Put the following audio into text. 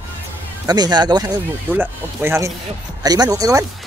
Kami sa gawas dula, way hangin. Adi man, okay man.